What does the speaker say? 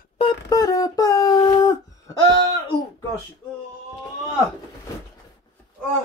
Ba, ba, da, ba. Oh gosh. Oh. Oh.